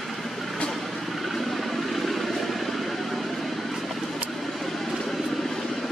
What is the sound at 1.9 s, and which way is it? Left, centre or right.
Vehicle, centre.